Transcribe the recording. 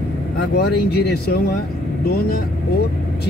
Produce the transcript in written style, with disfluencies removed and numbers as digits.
Agora em direção a Dona Otília.